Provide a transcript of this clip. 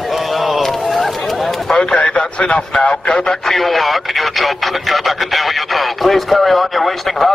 Okay, that's enough now. Go back to your work and your jobs and go back and do what you're told. Please carry on, you're wasting.